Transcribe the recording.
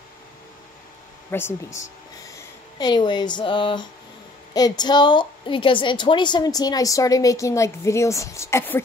Rest in peace. Anyways, because in 2017 I started making, like, videos like every